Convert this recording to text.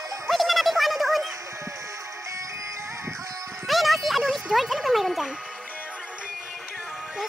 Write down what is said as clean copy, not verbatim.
Uy, tingnan natin kung ano doon. Ayan o, si Adonis George. Ano ba mayroon dyan?